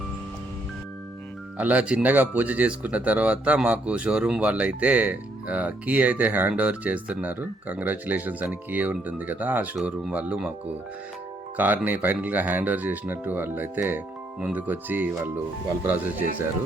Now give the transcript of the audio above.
అలా చిన్నగా పూజ చేసుకున్న తర్వాత మాకు షోరూమ్ వాళ్ళైతే కీ అయితే హ్యాండ్ ఓవర్ చేస్తున్నారు. కంగ్రాచులేషన్స్ అని కీ ఉంటుంది కదా, ఆ షోరూమ్ వాళ్ళు మాకు కార్ని ఫైనల్గా హ్యాండ్ ఓవర్ చేసినట్టు వాళ్ళు అయితే ముందుకొచ్చి వాళ్ళు ప్రాసెస్ చేశారు.